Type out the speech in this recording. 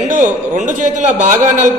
రెండు చేతుల బాగా.